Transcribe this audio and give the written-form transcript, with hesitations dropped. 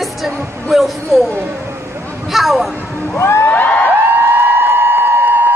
System will fall. Power.